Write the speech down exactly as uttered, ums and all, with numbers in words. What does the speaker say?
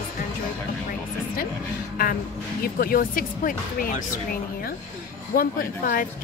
Android operating system. Um, you've got your six point three inch screen here, one point five.